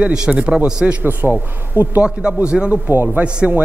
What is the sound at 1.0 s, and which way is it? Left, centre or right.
Speech, right.